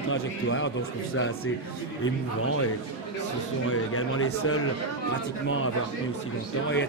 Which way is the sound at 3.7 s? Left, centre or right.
Left.